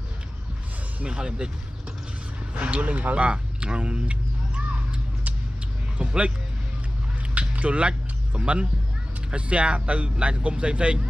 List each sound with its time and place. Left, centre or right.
1.0 s speech: right
2.6 s speech: right
3.3 s a sound: right
5.9 s speech: right
7.3 s a sound: right
9.3 s speech: right